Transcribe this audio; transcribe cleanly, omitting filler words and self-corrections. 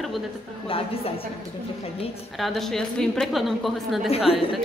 Будете приходити? Да, обязательно буду приходить. Рада, що я своїм прикладом когось надихаю. Так.